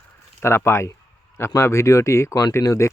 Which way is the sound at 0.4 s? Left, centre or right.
Left.